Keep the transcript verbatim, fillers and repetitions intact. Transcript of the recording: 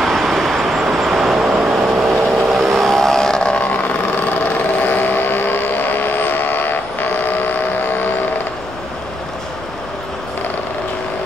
(no speech)